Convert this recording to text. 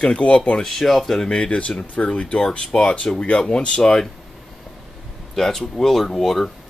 Going to go up on a shelf that I made that's in a fairly dark spot. So we got one side, that's with Willard water.